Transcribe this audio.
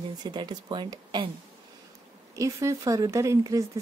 That is point N. If we further increase the